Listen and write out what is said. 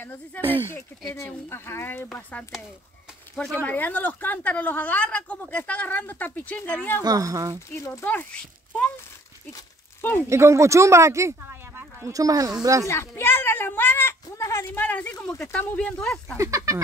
No sé si se ve que tiene un, ajá, es bastante. Porque Mariano los cántaros los agarra como que está agarrando esta pichinga de agua. Ajá. Y los dos, pum, y pum. Y con cuchumbas aquí. Cuchumbas en el brazo. Y las piedras, las mueve, unas animales así como que estamos viendo esta.